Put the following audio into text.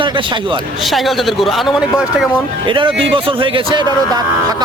একটা শাহিওয়াল। শাহিওয়াল জাতের গরু। আনুমানিক বয়সটা কেমন? এটারও 2 বছর হয়ে গেছে, এটারও দাঁত ফাঁকা।